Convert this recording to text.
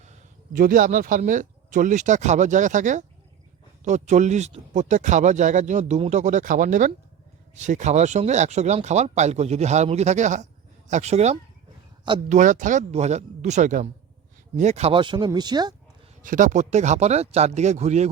যদি আপনার ফার্মে 40টা খাবার জায়গা থাকে, তো 40 প্রত্যেক খাবার জায়গার জন্য দু মুঠো করে খাবার নেবেন। সেই খাবারের সঙ্গে 100 গ্রাম খাবার পাইল করে, যদি হাজার মুরগি থাকে 100 গ্রাম, আর 2000 থাকে 2200 গ্রাম নিয়ে খাবারের সঙ্গে মিশিয়ে সেটা প্রত্যেক হাপারে চারদিকে ঘুরিয়ে।